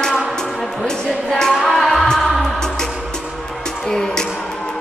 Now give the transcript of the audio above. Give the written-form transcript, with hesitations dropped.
I put you down. Yeah.